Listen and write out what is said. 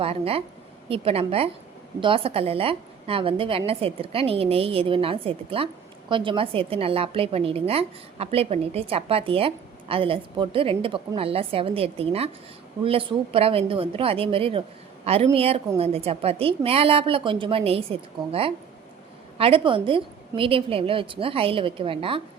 பாருங்கள், இப்போ நம்ம தோசைக்கல்லில் நான் வந்து வெண்ணெய் சேர்த்துருக்கேன். நீங்கள் நெய் எது வேணாலும் சேர்த்துக்கலாம். கொஞ்சமாக சேர்த்து நல்லா அப்ளை பண்ணிவிடுங்க. அப்ளை பண்ணிவிட்டு சப்பாத்தியை அதில் போட்டு ரெண்டு பக்கம் நல்லா செவந்து எடுத்திங்கன்னா உள்ளே சூப்பராக வெந்து வந்துடும். அதேமாதிரி அருமையாக இருக்குங்க இந்த சப்பாத்தி. மேலாப்பில் கொஞ்சமாக நெய் சேர்த்துக்கோங்க. அடுப்பை வந்து மீடியம் ஃப்ளேமில் வச்சுங்க, ஹையில் வைக்க வேண்டாம்.